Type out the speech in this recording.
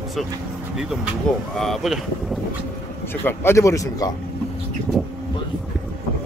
그래서 리더 물고, 아, 보자. 색깔 빠져버렸습니까?